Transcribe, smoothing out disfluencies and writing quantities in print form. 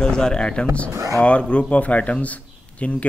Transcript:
Are atoms or group of atoms जिनके।